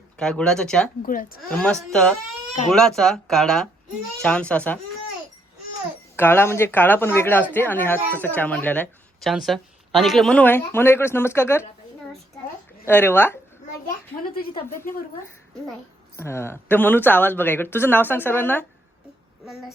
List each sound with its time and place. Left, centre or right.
0.2 s speech: centre
1.0 s speech: left
1.4 s speech: centre
6.1 s a woman's voice: centre
12.8 s a woman's voice: centre
16.1 s a woman's voice: centre